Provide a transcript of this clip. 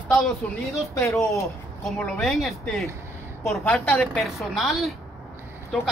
Estados Unidos, pero como lo ven, por falta de personal, toca.